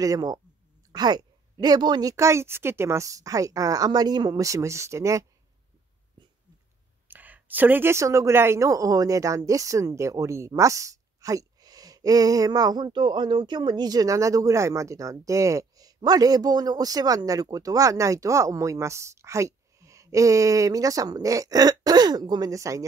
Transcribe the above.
れでも。はい。冷房2回つけてます。はい。あまりにもムシムシしてね。それでそのぐらいの値段で済んでおります。はい。まあ本当、今日も27度ぐらいまでなんで、まあ冷房のお世話になることはないとは思います。はい。皆さんもね、ごめんなさいね。